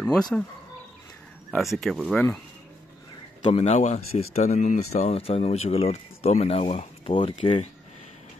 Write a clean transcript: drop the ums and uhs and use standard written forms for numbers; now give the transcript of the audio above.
Hermosa. Así que pues bueno, tomen agua. Si están en un estado donde está haciendo mucho calor, tomen agua, porque